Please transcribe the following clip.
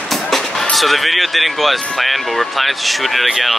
So the video didn't go as planned, but we're planning to shoot it again.